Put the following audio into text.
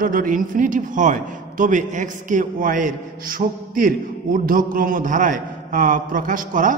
Dot infinitive হয়, তবে x কে Y এর শক্তির ঊর্ধ্বক্রম ধারায় প্রকাশ করা।